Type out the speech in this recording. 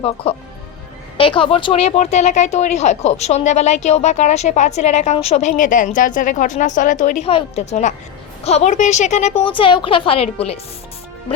পক্ষ। এই খবর ছড়িয়ে পড়তে এলাকায় তৈরি হয় ক্ষোভ। সন্ধ্যাবেলায় কেউ বা কারা সে পাঁচিলের একাংশ ভেঙে দেন, যার যার ঘটনাস্থলে তৈরি হয় উত্তেজনা। খবর পেয়ে সেখানে পৌঁছায় উখড়া ফাঁড়ির পুলিশ।